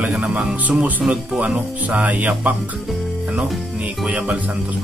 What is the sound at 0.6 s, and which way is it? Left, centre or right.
Speech, right.